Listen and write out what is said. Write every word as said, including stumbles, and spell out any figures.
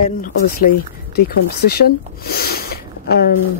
Obviously decomposition. Um,